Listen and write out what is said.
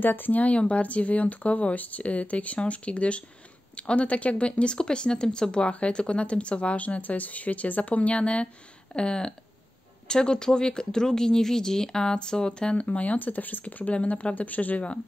Uwydatniają bardziej wyjątkowość tej książki, gdyż ona tak jakby nie skupia się na tym, co błahe, tylko na tym, co ważne, co jest w świecie zapomniane, czego człowiek drugi nie widzi, a co ten mający te wszystkie problemy naprawdę przeżywa.